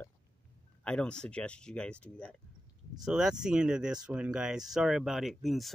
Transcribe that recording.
I don't suggest you guys do that. So that's the end of this one, guys. Sorry about it being so